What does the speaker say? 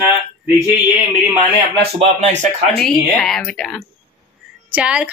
देखिए ये मेरी माँ ने अपना सुबह अपना हिस्सा खा चुकी है। खाया बेटा, चार।